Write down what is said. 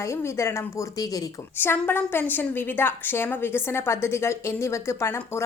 വിതരണം പൂർത്തീകരിക്കും. ശമ്പളം, പെൻഷൻ, വിവിധ ക്ഷേമ വികസന പദ്ധതികൾ എന്നിവയ്ക്ക് പണം.